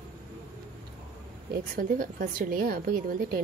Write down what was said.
X வந்து first இல்லையா? அப்போ இது வந்து 10.